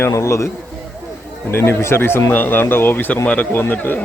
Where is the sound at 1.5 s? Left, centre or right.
Left.